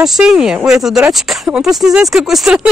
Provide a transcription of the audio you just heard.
Украшение у этого дурачка. Он просто не знает, с какой стороны.